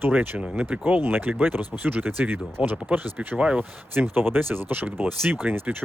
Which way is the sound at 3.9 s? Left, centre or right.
Right.